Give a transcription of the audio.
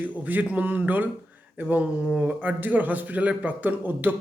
অভিজিৎ মণ্ডল এবং আরজিকর হসপিটালের প্রাক্তন অধ্যক্ষ।